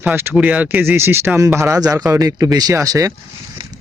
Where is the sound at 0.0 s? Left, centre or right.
Right.